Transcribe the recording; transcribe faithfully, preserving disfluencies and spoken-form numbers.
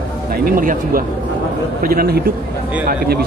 Nah, ini melihat sebuah perjalanan hidup akhirnya bisa.